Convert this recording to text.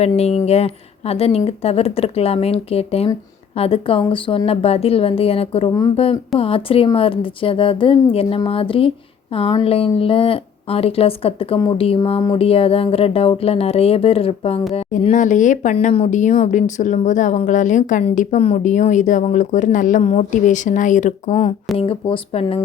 பண்ணீங்க, அதை நீங்கள் தவிர்த்துருக்கலாமேன்னு கேட்டேன். அதுக்கு அவங்க சொன்ன பதில் வந்து எனக்கு ரொம்ப ஆச்சரியமாக இருந்துச்சு. அதாவது என்ன மாதிரி ஆன்லைனில் ஆரி கிளாஸ் கற்றுக்க முடியுமா முடியாதாங்கிற டவுட்டில் நிறைய பேர் இருப்பாங்க. என்னாலேயே பண்ண முடியும் அப்படின்னு சொல்லும்போது அவங்களாலையும் கண்டிப்பாக முடியும். இது அவங்களுக்கு ஒரு நல்ல மோட்டிவேஷனாக இருக்கும். நீங்கள் போஸ்ட் பண்ணுங்க.